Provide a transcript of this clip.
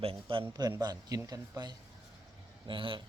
บ่งปันเพื่อนบ้านกินกันไป นะฮะ